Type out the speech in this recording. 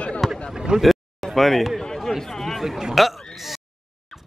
It's funny.